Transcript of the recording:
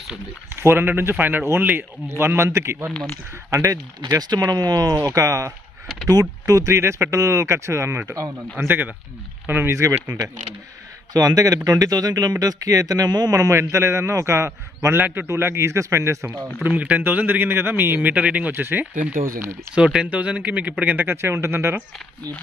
వస్తుంది. 400 నుంచి 500 only one మంత్కి. One month. అంటే జస్ట్ మనము ఒక 2 to 3 days petrol ఖర్చు అన్నట్టు. అవును. అంతే కదా, మనం ఈజీగా పెట్టుకుంటే. సో అంతే కదా, ఇప్పుడు 20,000 కిలోమీటర్స్కి అయితేనేమో మనం ఎంత లేదన్నా ఒక 1 lakh to 2 lakh ఈజీగా స్పెండ్ చేస్తాం. ఇప్పుడు మీకు 10,000 తిరిగింది కదా మీ మీటర్ రీడింగ్ వచ్చేసి. 10,000 ఇది. సో 10,000కి మీకు ఇప్పటికి ఎంత ఖర్చు అయి ఉంటుందంటారు?